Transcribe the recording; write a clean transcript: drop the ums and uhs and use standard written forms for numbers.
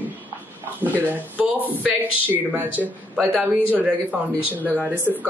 Look at that, perfect shade match है, पता भी नहीं चल रहा कि फाउंडेशन लगा रहे, सिर्फ।